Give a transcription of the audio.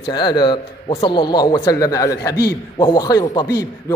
تعالى، وصلى الله وسلم على الحبيب وهو خير طبيب.